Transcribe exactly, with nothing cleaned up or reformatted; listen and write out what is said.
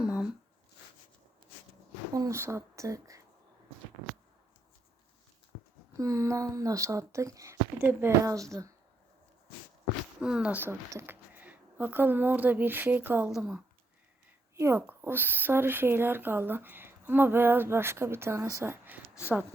Tamam. Bunu sattık. Bundan da sattık. Bir de beyazdı. Bunu da sattık. Bakalım orada bir şey kaldı mı? Yok. O sarı şeyler kaldı. Ama beyaz başka bir tane satmış.